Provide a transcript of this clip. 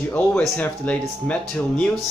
You always have the latest metal news.